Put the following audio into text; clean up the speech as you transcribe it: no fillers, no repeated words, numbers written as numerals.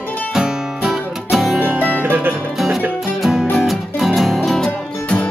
(no speech)